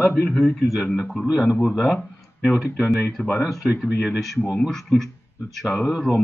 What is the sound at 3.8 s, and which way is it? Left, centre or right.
Speech, centre.